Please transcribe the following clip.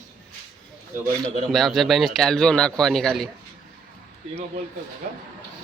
ભાઈ, અફઝલભાઈની સ્ટાઇલ જો નાખવાની ખાલી.